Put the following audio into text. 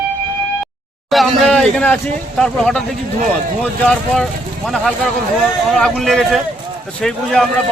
আমরা এখানে আছি, তারপর হঠাৎ দেখি ধোঁয়া, ধোঁয়া যাওয়ার পর মানে হালকা রকম ধোঁয়া, আমার আগুন লেগেছে। তো সেই বুঝে আমরা।